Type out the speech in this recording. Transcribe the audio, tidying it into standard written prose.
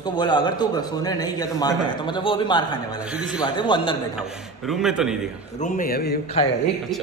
उसको बोला अगर तू सोने नहीं गया तो मार खाएगा, तो मतलब वो अभी मार खाने वाला है, सीधी सी बात है। वो अंदर बैठा हुआ है, रूम में तो नहीं दिखा। रूम में ही अभी खाएगा। एक